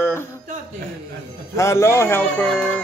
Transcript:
Hello, helper.